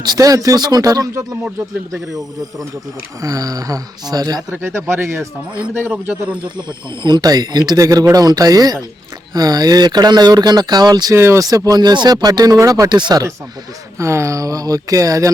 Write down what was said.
వచ్చితే తీసుకుంటారు. రెండు జతలు, మూడు జతలు, ఇంటి దగ్గర ఒక జత, రెండు జతలు పెట్టుకుంటాం. సరే. జాతరకైతే భారీగా వేస్తాము. ఇంటి దగ్గర ఒక జత, రెండు జతలు పెట్టుకుంటాం. ఉంటాయి, ఇంటి దగ్గర కూడా ఉంటాయి. ఎక్కడన్నా ఎవరికైనా కావాల్సి వస్తే ఫోన్ చేస్తే పట్టిని కూడా పట్టిస్తారు. పట్టిస్తాం, పట్టిస్తాం. ఓకే, అదే.